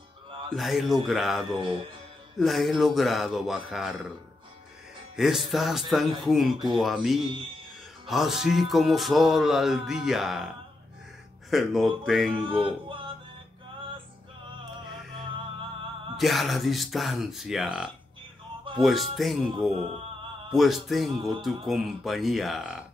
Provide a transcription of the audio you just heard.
La he logrado, la he logrado bajar. Estás tan junto a mí, así como sol al día. No tengo ya la distancia, pues tengo tu compañía.